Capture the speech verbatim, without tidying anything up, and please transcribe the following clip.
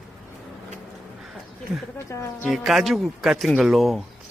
집에 들어가자. 이 가죽 같은 걸로.